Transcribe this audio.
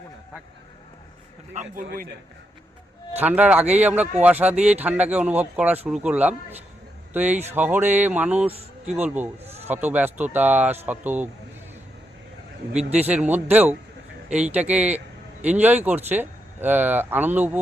ঠান্ডার আগেই আমরা কুয়াশা দিয়েই ঠান্ডাকে অনুভব করা শুরু করলাম। তো এই শহরে মানুষ কি বলবো, শত ব্যস্ততা, শত বিদ্বেষের মধ্যেও এইটাকে এনজয় করছে, আনন্দ।